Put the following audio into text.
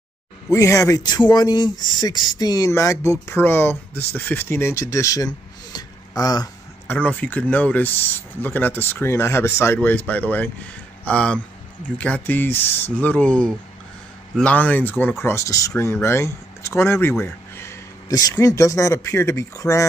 We have a 2016 MacBook Pro. This is the 15-inch edition. I don't know if you could notice, looking at the screen, I have it sideways, by the way. You got these little lines going across the screen, right? It's going everywhere. The screen does not appear to be cracked.